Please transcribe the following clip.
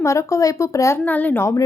మరొక వైపు ప్రేరణల్ని నామినేట్.